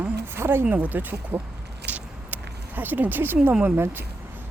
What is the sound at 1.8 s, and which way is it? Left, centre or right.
Vehicle, right.